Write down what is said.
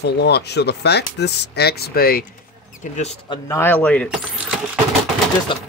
Launch. So the fact this Xbay can just annihilate it, just a